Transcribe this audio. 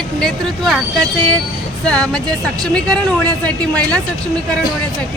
नेतृत्व हक्काचे म्हणजे सक्षमीकरण होण्यासाठी, महिला सक्षमीकरण होण्यासाठी.